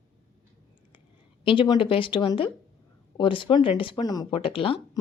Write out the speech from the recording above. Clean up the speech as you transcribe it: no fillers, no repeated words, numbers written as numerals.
இஞ்சி பூண்டு பேஸ்ட்டு வந்து 1 ஸ்பூன் 2 ஸ்பூன் நம்ம போட்டுக்கலாம்.